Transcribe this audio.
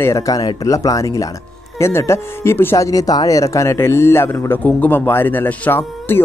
ഇറക്കാനായിട്ടുള്ള പ്ലാനിങ്ങിലാണ്. എന്നിട്ട് ഈ പിശാചിനെ താഴെ ഇറക്കാനായിട്ട് എല്ലാവരും കൂടെ കുങ്കുമം വാരി നല്ല ശക്തിയോടെ.